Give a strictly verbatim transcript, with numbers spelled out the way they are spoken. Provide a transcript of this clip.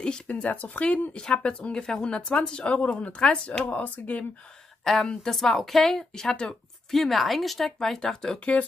Ich bin sehr zufrieden. Ich habe jetzt ungefähr hundertzwanzig Euro oder hundertdreißig Euro ausgegeben. Ähm, das war okay. Ich hatte viel mehr eingesteckt, weil ich dachte, okay, es